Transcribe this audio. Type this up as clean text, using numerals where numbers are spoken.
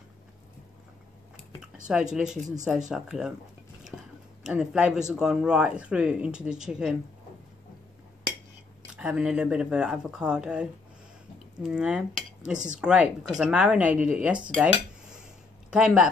So delicious and so succulent. And the flavours have gone right through into the chicken. Having a little bit of an avocado in there. This is great because I marinated it yesterday. Came back.